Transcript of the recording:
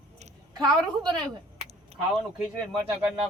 ખાવાનું શું બનાવ્યું? ખાવાનું ખીચડી ને મરચાં કરી નાખો.